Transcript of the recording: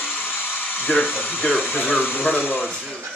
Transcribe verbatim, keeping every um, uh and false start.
Get her, get her, because we were running low on juice.